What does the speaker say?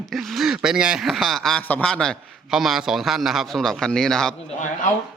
เป็นไง อ่ะสัมภาษณ์หน่อย เข้ามาสองท่านนะครับสำหรับคันนี้นะครับ เอา